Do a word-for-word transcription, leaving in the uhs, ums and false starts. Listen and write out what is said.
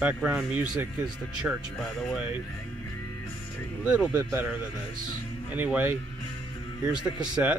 Background music is the church, by the way. A little bit better than this. Anyway, here's the cassette.